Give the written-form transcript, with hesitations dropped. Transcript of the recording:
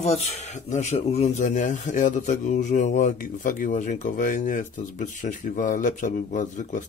Nasze urządzenie. Ja do tego użyłem wagi łazienkowej. Nie jest to zbyt szczęśliwa, lepsza by była zwykła.